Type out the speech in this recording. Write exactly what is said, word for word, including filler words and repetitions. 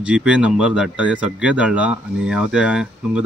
जी पे नंबर धाडटा, हे सगळें धाडला आनी हांव ते तुमकां.